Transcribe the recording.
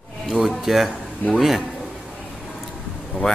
Ôi cha, muối này.